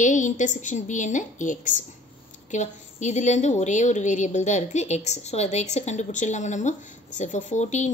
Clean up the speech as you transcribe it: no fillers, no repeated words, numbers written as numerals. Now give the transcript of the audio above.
A intersection B என்ன? X. ஓகேவா? இதுலேருந்து ஒரே ஒரு வேரியபிள் தான் இருக்குது, எக்ஸ். ஸோ அதை எக்ஸை கண்டுபிடிச்சிடலாமா நம்ம? ஸோ இப்போ 14.